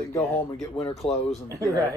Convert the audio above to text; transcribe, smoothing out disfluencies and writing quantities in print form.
Go home and get winter clothes and you know.